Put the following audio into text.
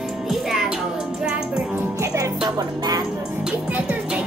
These assholes are drivers. They better fuck with the master. These niggas, they